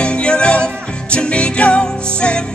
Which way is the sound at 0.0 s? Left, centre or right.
Centre.